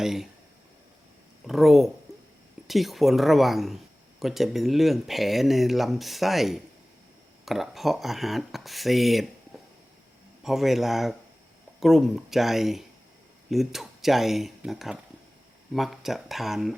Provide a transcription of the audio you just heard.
โรค ที่ควรระวังก็จะเป็นเรื่องแผลในลำไส้ กระเพาะอาหารอักเสบ เพราะเวลากลุ้มใจ หรือทุกข์ใจนะครับ มักจะทาน